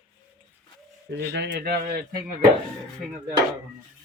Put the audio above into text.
এটা ঠেঙে দেওয়া যাবে না।